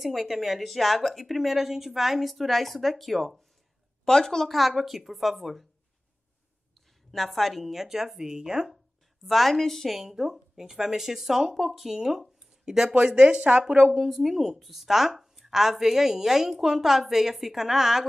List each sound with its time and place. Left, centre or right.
0.0 s a woman's voice: centre
4.0 s a woman's voice: centre
4.5 s a woman's voice: centre
7.1 s a woman's voice: centre
9.2 s a woman's voice: centre
9.9 s speech: centre
12.9 s speech: right
13.9 s speech: centre